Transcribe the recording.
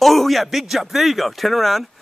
Oh yeah, big jump. There you go. Turn around.